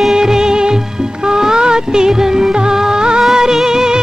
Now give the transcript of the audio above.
காத்திருந்தாரே.